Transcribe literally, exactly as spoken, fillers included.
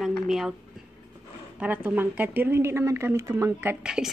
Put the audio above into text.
Ng milk para tumangkad. Pero hindi naman kami tumangkad, guys.